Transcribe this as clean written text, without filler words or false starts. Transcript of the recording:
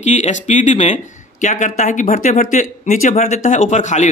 की स्पीड में क्या करता है कि भरते भरते नीचे भर देता है, ऊपर खाली।